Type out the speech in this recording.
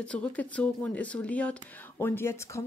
Zurückgezogen und isoliert und jetzt kommt